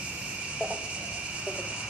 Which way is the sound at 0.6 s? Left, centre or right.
Right.